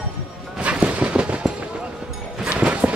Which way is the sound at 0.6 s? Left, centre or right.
Right.